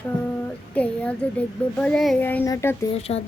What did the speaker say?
কে আজ দেখবে বলে আয়নাটাতে।